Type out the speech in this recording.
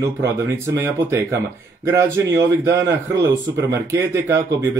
U prodavnicama i apotekama. Građani ovih dana hrle u supermarkete kako bi